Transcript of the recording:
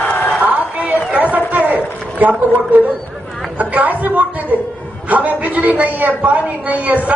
आके ये कह सकते हैं कि आपको वोट दे दे? कैसे वोट दे दे? हमें बिजली नहीं है, पानी नहीं है।